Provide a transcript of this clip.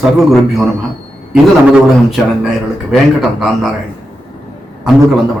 சர்வகுருபியோ நம. இது நமது உலகம் சேனல் நேயர்களுக்கு வேங்கடம் ராம்நாராயண் அன்பு கலந்த.